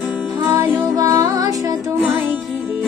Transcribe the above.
ভালোবাসা তোমায় ঘিরে।